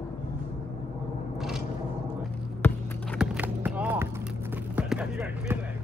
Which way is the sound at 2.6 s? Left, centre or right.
Centre.